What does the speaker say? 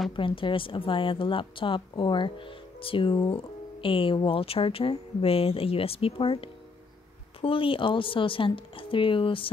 Printers via the laptop or to a wall charger with a USB port. Puli also sent through